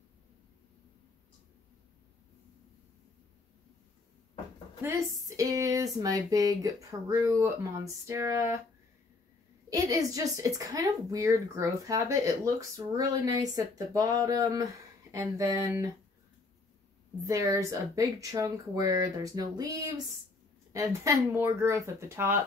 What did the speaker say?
This is my big Peru Monstera. It is just, it's kind of weird growth habit. It looks really nice at the bottom, and then there's a big chunk where there's no leaves, and then more growth at the top.